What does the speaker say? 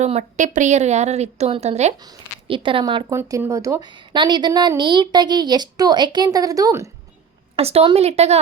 ಮೊಟ್ಟೆ ಪ್ರಿಯರು ಯಾರು ಇತ್ತು ಅಂತಂದರೆ ಈ ಥರ ಮಾಡ್ಕೊಂಡು ತಿನ್ಬೋದು. ನಾನು ಇದನ್ನು ನೀಟಾಗಿ ಎಷ್ಟು, ಏಕೆ ಅಂತಂದ್ರೆ ಅದು ಸ್ಟವ್ ಮೇಲೆ ಇಟ್ಟಾಗ.